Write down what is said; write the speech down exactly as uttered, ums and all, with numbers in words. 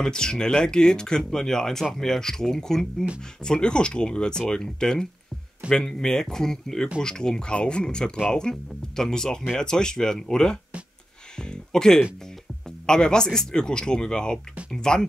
Damit es schneller geht, könnte man ja einfach mehr Stromkunden von Ökostrom überzeugen. Denn wenn mehr Kunden Ökostrom kaufen und verbrauchen, dann muss auch mehr erzeugt werden, oder? Okay, aber was ist Ökostrom überhaupt und wann